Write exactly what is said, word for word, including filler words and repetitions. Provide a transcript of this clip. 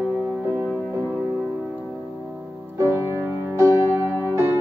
(no speech)